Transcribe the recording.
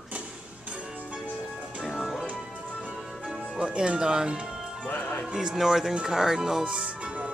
Now, we'll end on these northern cardinals.